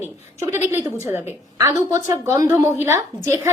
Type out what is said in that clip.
ছবিটা দেখলেই তো বোঝা যাবে। আলু পচা গন্ধ মহিলা, যেখানে।